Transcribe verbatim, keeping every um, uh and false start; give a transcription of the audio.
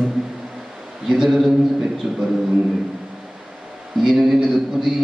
இதிலிருந்து பெற்று பருகுங்கள், ஏனெனில் இது புதிய.